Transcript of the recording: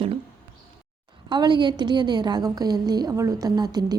ಅವಳಿಗೆ ತಿಳಿಯದೆ ರಾಘವ್ ಕೈಯಲ್ಲಿ ಅವಳು ತನ್ನ ತಿಂಡಿ.